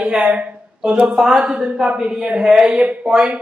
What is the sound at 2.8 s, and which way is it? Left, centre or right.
Speech, right.